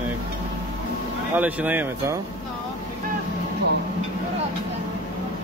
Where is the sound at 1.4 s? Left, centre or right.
Centre.